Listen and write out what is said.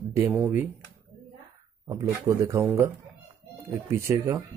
Demo भी आप लोग को दिखाऊंगा। एक पीछे का।